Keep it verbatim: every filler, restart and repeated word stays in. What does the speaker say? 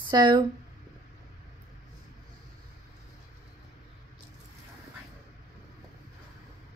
So.